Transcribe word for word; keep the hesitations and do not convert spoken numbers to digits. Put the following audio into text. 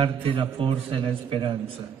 La forza e la speranza.